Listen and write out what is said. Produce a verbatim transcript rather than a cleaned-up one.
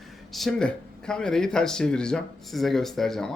Şimdi kamerayı ters çevireceğim. Size göstereceğim.